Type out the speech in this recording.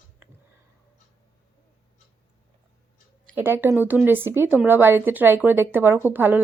এটা একটা নতুন রেসিপি, তোমরা বাড়িতে ট্রাই করে দেখতে পারো, খুব ভালো।